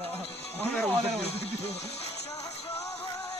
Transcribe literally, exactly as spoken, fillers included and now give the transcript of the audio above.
अँध्यारो भइसक्यो।